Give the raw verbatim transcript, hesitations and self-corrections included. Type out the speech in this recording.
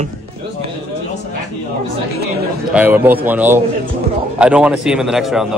All right, we're both one oh. I don't want to see him in the next round, though.